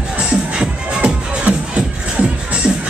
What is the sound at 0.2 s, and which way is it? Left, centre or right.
Music, centre.